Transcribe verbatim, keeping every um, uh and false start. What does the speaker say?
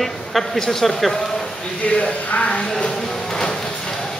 Cut pieces are kept.